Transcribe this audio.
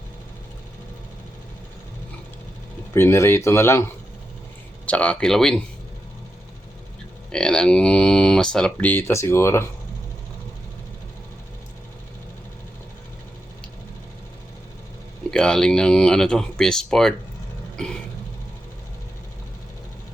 Pinirito na lang. Tsaka kilawin. Ayan ang masarap dito siguro. Galing ng ano to, Fishport.